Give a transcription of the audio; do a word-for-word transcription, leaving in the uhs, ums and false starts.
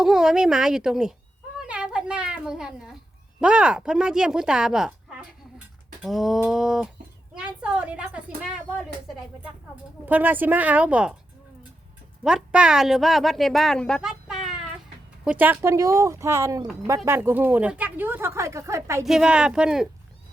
ฮู้ว่ามีหมาอยู่ตรงนี้ โอ้นาเพิ่นมาเหมือนกันนะ บ่เพิ่นมาเยี่ยมคุณตาบ่ ค่ะ โอ้ งานโซ่นี่เราก็สิมาบ่หรือแสดงบ่จักเขาบ่ฮู้ เพิ่นว่าสิมาเอาบ่ อืม วัดป่าหรือว่าวัดในบ้านวัด วัดป่า ฮู้จักเพิ่นอยู่ทานวัดบ้านกูฮู้นะ รู้จักอยู่เขาเคยก็เคยไป ที่ว่าเพิ่น